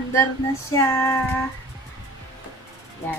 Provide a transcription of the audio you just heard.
Andar na siya. Yan.